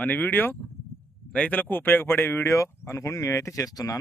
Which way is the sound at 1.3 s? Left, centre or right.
Left.